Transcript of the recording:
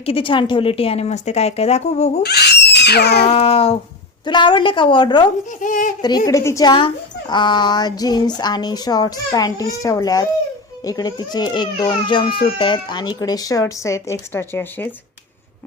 किती छान ठेवली टियाने मस्त. काय काय दाखवू बघू. वाव, तुला आवडले का वॉर्ड्रोब? तर इकडे तिच्या जीन्स आणि शॉर्ट्स, पॅन्टीज ठेवल्यात. इकडे तिचे एक दोन जंपसूट आहेत आणि इकडे शर्ट्स आहेत एक्स्ट्राचे असेच.